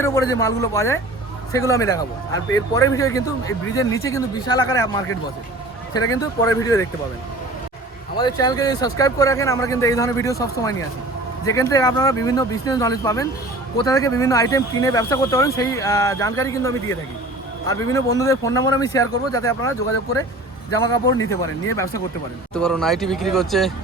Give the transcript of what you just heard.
এর উপরে যে মালগুলো পাওয়া যায় সেগুলো আমি দেখাবো। আর এর পরের ভিডিও কিন্তু এই ব্রিজের নিচে কিন্তু বিশাল আকারে মার্কেট বসে, সেটা কিন্তু পরের ভিডিও দেখতে পাবেন। আমাদের চ্যানেলকে যদি সাবস্ক্রাইব করে রাখেন, আমরা কিন্তু এই ধরনের ভিডিও সবসময় নিয়ে আসি, যেখান থেকে আপনারা বিভিন্ন বিজনেস নলেজ পাবেন, কোথা থেকে বিভিন্ন আইটেম কিনে ব্যবসা করতে পারেন সেই জানকারি কিন্তু আমি দিয়ে থাকি। আর বিভিন্ন বন্ধুদের ফোন নাম্বার আমি শেয়ার করবো, যাতে আপনারা যোগাযোগ করে জামা কাপড় নিতে পারেন, নিয়ে ব্যবসা করতে পারেন। তো পারো নাইটি বিক্রি করছে।